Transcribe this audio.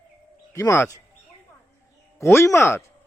কি মাছ? কই মাছ?